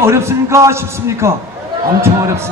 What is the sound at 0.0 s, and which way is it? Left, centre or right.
A man's voice, right.